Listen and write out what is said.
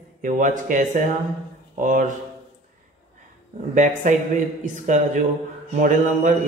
ये वॉच कैसा है और बैक साइड पे इसका जो मॉडल नंबर।